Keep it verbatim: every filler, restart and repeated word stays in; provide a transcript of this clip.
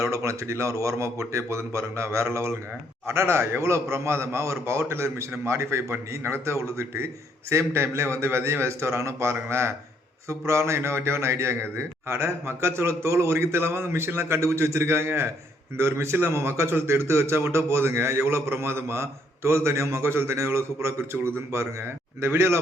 அறுவடை பண்ண செடியெல்லாம் ஒரு ஓரமாக போட்டே போகுதுன்னு பாருங்களேன், வேற லெவலுங்க. அடடா, எவ்வளோ பிரமாதமாக ஒரு பவர் டில்லர் மிஷினை மாடிஃபை பண்ணி நிலத்தை உழுதுட்டு சேம் டைம்லேயே வந்து விதையும் விதைச்சிட்டு வராங்கன்னு பாருங்களேன். சூப்பரான இனோவேட்டிவான ஐடியாங்க இது. அட, மக்காச்சோள தோல் உரிக்கத்தெல்லாம மிஷின்லாம் கண்டுபிடிச்சி வச்சிருக்காங்க. இந்த ஒரு மிஷினில் நம்ம மக்காச்சோளத்தை எடுத்து வச்சா மட்டும் போதுங்க, எவ்வளோ பிரமாதமாக தோல் தனியாக மக்காச்சோளம் தனியாக எவ்வளோ சூப்பராக பிரித்து கொடுக்குதுன்னு பாருங்க. இந்த வீடியோவில்.